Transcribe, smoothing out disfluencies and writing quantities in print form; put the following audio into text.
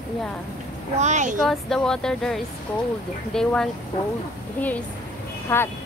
Yeah. Why? Because the water there is cold. They want cold. Here is hot.